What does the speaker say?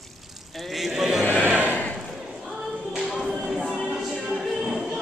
Ei pala.